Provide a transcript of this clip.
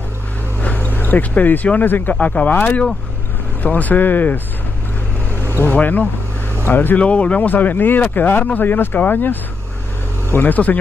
Expediciones a caballo. Entonces, pues bueno, a ver si luego volvemos a venir a quedarnos ahí en las cabañas con estos señores.